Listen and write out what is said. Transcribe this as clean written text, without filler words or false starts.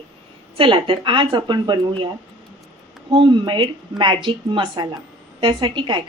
चला तर आज आपण बनवूयात होममेड मॅजिक मसाला. त्यासाठी काय